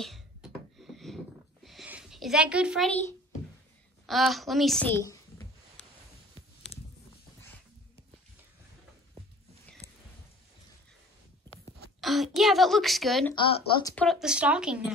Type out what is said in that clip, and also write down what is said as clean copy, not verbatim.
Is that good, Freddy? Let me see. Yeah, that looks good. Let's put up the stocking now.